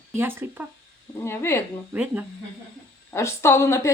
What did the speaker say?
Я сліпа. Не видно. Видно? Аж стало на 5.